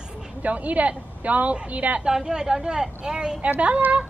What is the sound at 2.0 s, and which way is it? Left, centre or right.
Speech, centre.